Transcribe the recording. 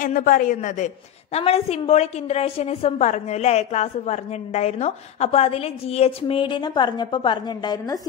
എന്ന് പറയുന്നത്. നമ്മൾ സിംബോളിക് ഇന്ററാക്ഷനിസം പറഞ്ഞു അല്ലേ, ക്ലാസ് പറഞ്ഞിട്ടുണ്ടായിരുന്നു. അപ്പോൾ അതിൽ GH മീഡിനെ പറഞ്ഞപ്പോൾ പറഞ്ഞിട്ടുണ്ടായിരുന്നു.